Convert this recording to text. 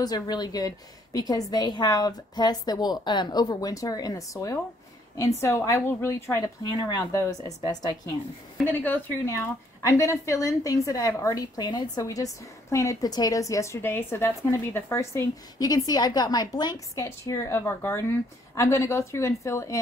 Those are really good because they have pests that will overwinter in the soil. And so I will really try to plan around those as best I can. I'm going to go through now. I'm going to fill in things that I've already planted. So we just planted potatoes yesterday. So that's going to be the first thing. You can see I've got my blank sketch here of our garden. I'm going to go through and fill in.